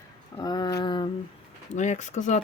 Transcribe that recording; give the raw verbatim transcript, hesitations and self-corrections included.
Е, ну, як сказати,